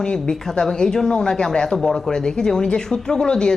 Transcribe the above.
উনি বিখ্যাত এবং এই জন্য ওনাকে আমরা এত বড় করে দেখি যে উনি যে সূত্রগুলো দিয়ে।